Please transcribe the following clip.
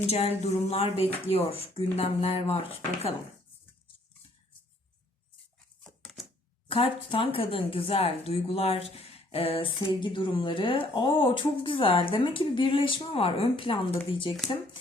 Güncel durumlar bekliyor. Gündemler var. Bakalım. Kalp tutan kadın, güzel duygular, sevgi durumları. Oo, çok güzel. Demek ki bir birleşme var ön planda diyecektim.